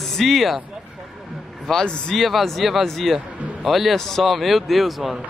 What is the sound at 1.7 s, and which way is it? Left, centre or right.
Speech, centre.